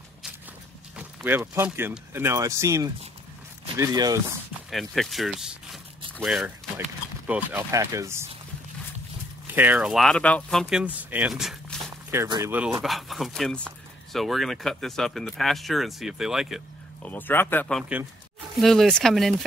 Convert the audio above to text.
We have a pumpkin, and now I've seen videos and pictures where like both alpacas care a lot about pumpkins and care very little about pumpkins. So we're gonna cut this up in the pasture and see if they like it. Almost dropped that pumpkin. Lulu's coming in.